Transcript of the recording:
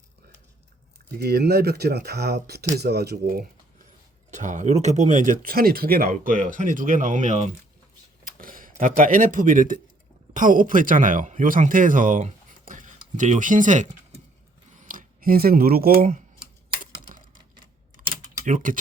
이게 옛날 벽지랑 다 붙어 있어 가지고, 자, 이렇게 보면 이제 선이 두 개 나올 거예요. 선이 두 개 나오면 아까 NFB를 power off 했잖아요. 요 상태에서 이제 요 흰색 누르고 이렇게.